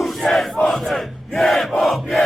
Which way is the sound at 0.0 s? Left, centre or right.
Centre.